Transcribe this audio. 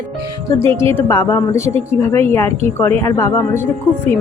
তো দেখলে তো বাবা আমাদের সাথে কীভাবে ইয়ার্কি করে, আর বাবা আমাদের সাথে খুব ফ্রি।